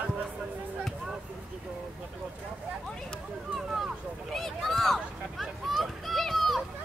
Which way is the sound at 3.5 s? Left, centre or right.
Centre.